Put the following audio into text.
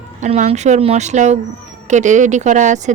আর মাংসর মশলাও কেটে রেডি করা আছে।